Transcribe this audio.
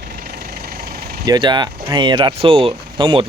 เดี๋ยวจะให้รัดโซ่ทั้งหมด